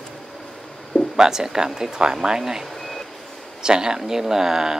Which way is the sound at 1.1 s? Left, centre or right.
Right.